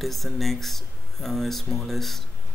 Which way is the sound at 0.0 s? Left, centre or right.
Centre.